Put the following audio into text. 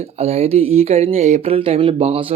അതായത് ഈ കഴിഞ്ഞ ഏപ്രിൽ ടൈമിൽ ബാഴ്സ.